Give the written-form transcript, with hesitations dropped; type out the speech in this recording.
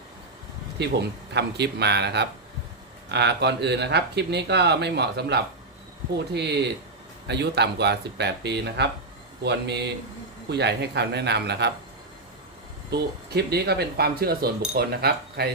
ที่ผมทำคลิปมานะครับ ก่อนอื่นนะครับ คลิปนี้ก็ไม่เหมาะสำหรับผู้ที่อายุต่ำกว่า 18 ปีนะครับ ควรมีผู้ใหญ่ให้คำแนะนำนะครับ ตัวคลิปนี้ก็เป็นความเชื่อส่วนบุคคลนะครับ ใคร